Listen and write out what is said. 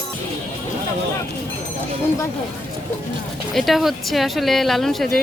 এটা হচ্ছে আসলে লালন শাহ।